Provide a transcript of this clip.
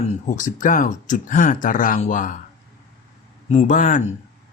69.5 ตารางวา หมู่บ้าน